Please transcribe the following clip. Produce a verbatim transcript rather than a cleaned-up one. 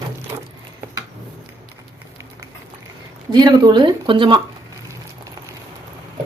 ஜீரகத்தூள் கொஞ்சமாக.